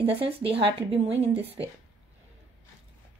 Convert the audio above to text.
In the sense, the heart will be moving in this way.